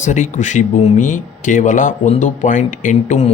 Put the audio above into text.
ಸರಾಸರಿ ಕೃಷಿ ಭೂಮಿ ಕೇವಲ 1.8.